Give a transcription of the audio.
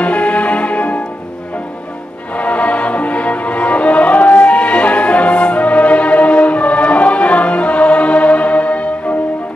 (no speech)